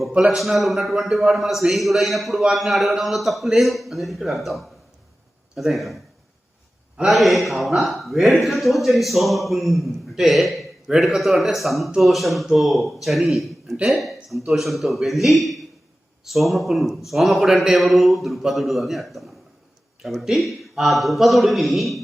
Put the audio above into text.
గొప్ప లక్షణాలు ఉన్నటువంటి వాడు మన స్నేహితుడైనప్పుడు వాడిని అడగడంలో తప్పు లేదు అనేది ఇక్కడ అర్థం. అదే కదా. అలాగే కావున వేడుకతో చని సోమకున్ అంటే వేడుకతో అంటే సంతోషంతో, చని అంటే సంతోషంతో వెళ్ళి సోమకుడు అంటే ఎవరు? ద్రుపదుడు అని అర్థం అన్నమాట. కాబట్టి ఆ ద్రుపదుడిని